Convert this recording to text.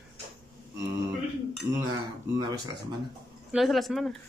Una vez a la semana. Una vez a la semana.